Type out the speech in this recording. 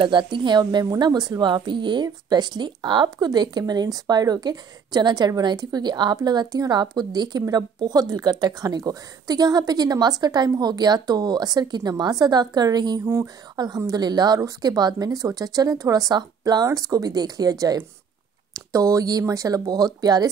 लगाती हैं और मैमूना मुसलमान भी ये स्पेशली आपको देख के मैंने इंस्पायर्ड होके चना चाट बनाई थी, क्योंकि आप लगाती हैं और आपको देख के मेरा बहुत दिल करता है खाने को। तो यहाँ पे जी नमाज़ का टाइम हो गया, तो असर की नमाज़ अदा कर रही हूँ अल्हम्दुलिल्लाह। और उसके बाद मैंने सोचा चलें थोड़ा सा प्लांट्स को भी देख लिया जाए। तो ये माशाल्लाह बहुत प्यारे।